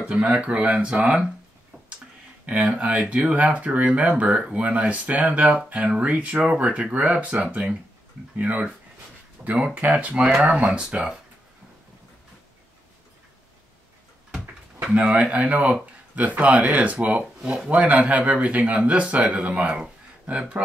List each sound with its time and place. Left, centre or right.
0.1 s speech: centre
2.4 s speech: right
14.9 s speech: centre